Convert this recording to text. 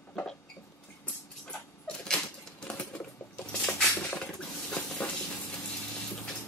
(no speech)